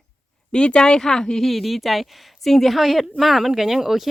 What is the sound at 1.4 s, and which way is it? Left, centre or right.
A woman's voice, centre.